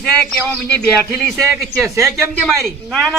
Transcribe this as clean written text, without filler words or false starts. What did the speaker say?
છે કે ઓમ અહીંયા બેઠેલી છે કે છે કેમ કે મારી? ના.